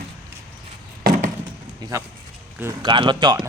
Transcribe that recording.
นี่ครับ คือการเราเจาะนะ